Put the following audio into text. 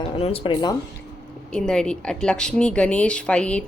Announce பண்ணிடலாம். இந்த ID @LakshmiGanesh58.